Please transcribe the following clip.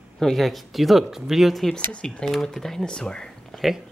No, you got to, you look, videotape Sissy playing with the dinosaur. Okay?